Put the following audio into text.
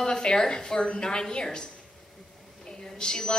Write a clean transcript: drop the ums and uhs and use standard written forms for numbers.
Affair for 9 years. And she loved